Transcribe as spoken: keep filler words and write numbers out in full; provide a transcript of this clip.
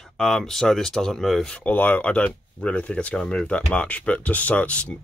Um, so this doesn't move, although I don't really think it's gonna move that much, but just so it's